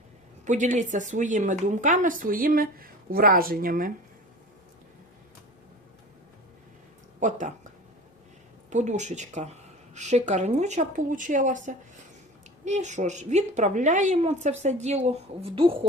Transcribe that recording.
Поділіться своїми думками, своїми враженнями. Отак. Подушечка шикарнюча получилася. І що ж, відправляємо це все діло в духовку.